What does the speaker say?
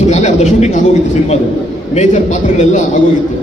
ಅಲ್ಲೇ ಅರ್ಧ ಶೂಟಿಂಗ್ ಆಗೋಗಿತ್ತು ಸಿನಿಮಾದು, ಮೇಜರ್ ಪಾತ್ರಗಳೆಲ್ಲ ಆಗೋಗಿತ್ತು.